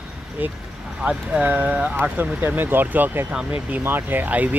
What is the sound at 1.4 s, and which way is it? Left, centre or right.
Speech, right.